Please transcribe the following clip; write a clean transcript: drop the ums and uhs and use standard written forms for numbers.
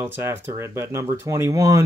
else after it. But number 21,